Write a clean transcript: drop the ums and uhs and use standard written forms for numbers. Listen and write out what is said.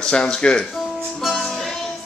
Sounds good.